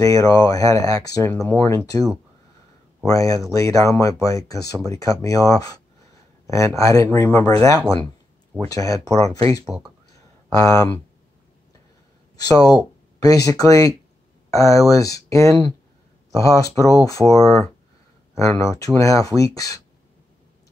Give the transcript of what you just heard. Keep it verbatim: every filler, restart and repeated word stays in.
Day at all. I had an accident in the morning too, where I had to lay down my bike 'cause somebody cut me off, and I didn't remember that one, which I had put on Facebook. Um, so basically, I was in the hospital for, I don't know, two and a half weeks.